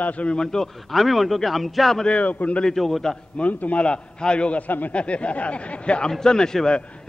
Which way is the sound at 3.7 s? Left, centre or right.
Left.